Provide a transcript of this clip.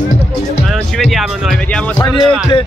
Ma non ci vediamo noi, vediamo solo Fa niente.